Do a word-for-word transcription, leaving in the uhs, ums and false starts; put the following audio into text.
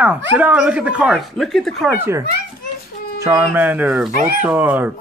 Sit down and look at the cards. Look at the cards here. Charmander, Voltorb.